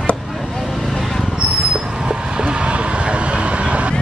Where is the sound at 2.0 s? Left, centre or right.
Right.